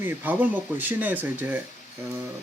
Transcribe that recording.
밥을 먹고 시내에서 이제